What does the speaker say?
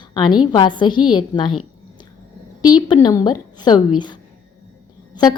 आणि वासही येत नाही. टीप नंबर 26.